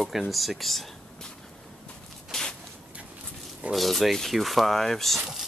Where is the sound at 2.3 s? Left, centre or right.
Centre.